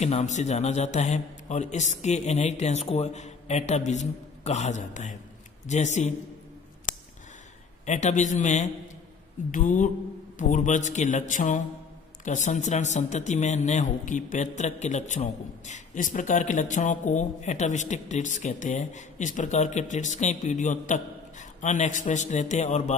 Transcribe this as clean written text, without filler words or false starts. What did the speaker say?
के नाम से जाना जाता है और इसके इनहेरिटेंस को एटाविज्म कहा जाता है। जैसे एटाविज्म में दूर पूर्वज के लक्षणों का संचरण संतति में न हो कि पैतृक के लक्षणों को, इस प्रकार के लक्षणों को एटाविस्टिक ट्रेट्स कहते हैं। इस प्रकार के ट्रेट्स कई पीढ़ियों तक अनएक्सप्रेस्ड रहते हैं और।